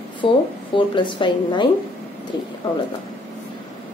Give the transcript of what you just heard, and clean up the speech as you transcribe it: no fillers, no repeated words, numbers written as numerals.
4, 4 plus 5 9, 3, அவ்வளோதான்.